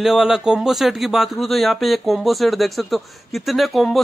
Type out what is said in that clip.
मिलने वाला। Combo set की बात करूँ तो यहाँ पे ये कॉम्बो सेट देख सकते हो, कितने कॉम्बो।